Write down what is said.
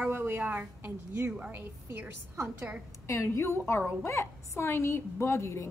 What we are, and you are a fierce hunter. And you are a wet, slimy, bug-eating